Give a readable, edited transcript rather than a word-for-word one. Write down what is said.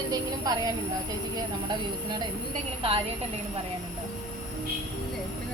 എന്തെങ്കിലും പറയാനുണ്ടോ ചേച്ചിക്ക്? നമ്മുടെ വ്യൂസിനോട് എന്തെങ്കിലും കാര്യമായിട്ട് എന്തെങ്കിലും പറയാനുണ്ടോ? ഇല്ല.